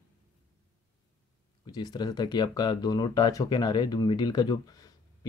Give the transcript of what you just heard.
कुछ इस तरह से, ताकि आपका दोनों टच होके ना रहे, जो मिडिल का जो।